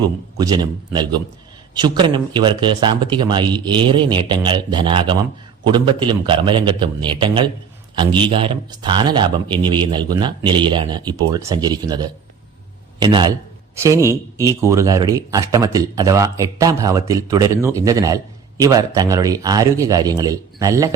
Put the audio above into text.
കുജനും നൽകും. ശുക്രനും ഇവർക്ക് സാമ്പത്തികമായി ഏറെ നേട്ടങ്ങൾ, ധനാഗമം, കുടുംബത്തിലും കർമ്മരംഗത്തും നേട്ടങ്ങൾ, അംഗീകാരം, സ്ഥാനലാഭം എന്നിവയെ നൽകുന്ന നിലയിലാണ് ഇപ്പോൾ സഞ്ചരിക്കുന്നത്. എന്നാൽ ശനി ഈ കൂറുകാരുടെ അഷ്ടമത്തിൽ അഥവാ എട്ടാം ഭാവത്തിൽ തുടരുന്നു എന്നതിനാൽ ഇവർ തങ്ങളുടെ ആരോഗ്യകാര്യങ്ങളിൽ നല്ല